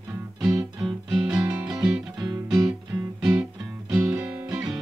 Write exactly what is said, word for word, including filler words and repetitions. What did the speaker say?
(no speech)